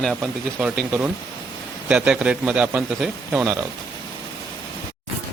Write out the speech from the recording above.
आपण त्याची सॉर्टिंग करून त्या त्या क्रेटमध्ये आपण तसे ठेवणार आहोत.